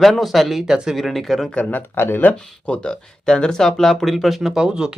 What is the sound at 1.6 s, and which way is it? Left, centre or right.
Speech, left.